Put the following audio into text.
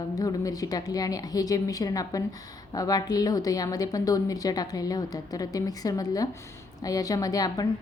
थोडी मिरची टाकली आणि हे जे मिश्रण आपण वाटलेलं होतं यामध्ये पण 2 मिरच्या टाकलेल्या होत्या. तर ते मिक्सरमधलं याच्यामध्ये आपण.